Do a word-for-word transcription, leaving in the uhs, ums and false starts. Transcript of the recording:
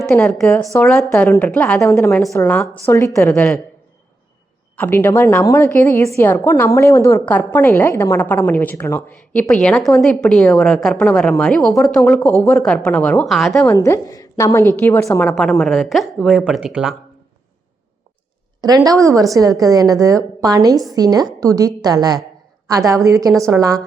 அடுத்து என்ன இருக்குது? சொல தருன்னு இருக்குல்ல, அதை வந்து நம்ம என்ன சொல்லலாம்? சொல்லித்தருதல் அப்படின்ற மாதிரி நம்மளுக்கு எது ஈஸியாக இருக்கோ நம்மளே வந்து ஒரு கற்பனையில் இதை மனப்பாடம் பண்ணி வச்சுக்கணும். இப்போ எனக்கு வந்து இப்படி ஒரு கற்பனை வர்ற மாதிரி ஒவ்வொருத்தவங்களுக்கும் ஒவ்வொரு கற்பனை வரும். அதை வந்து நம்ம இங்கே கீவேர்ட்ஸை மனப்பாடம் பண்ணுறதுக்கு உபயோகப்படுத்திக்கலாம். ரெண்டாவது வரிசையில் இருக்கிறது என்னது? பனை சின துதித்தலை. அதாவது இதுக்கு என்ன சொல்லலாம்?